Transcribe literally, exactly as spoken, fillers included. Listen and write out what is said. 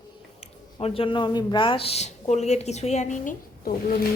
ওর জন্য আমি brush, Colgate কিছুই আনিনি, তো ওগুলো নিয়ে।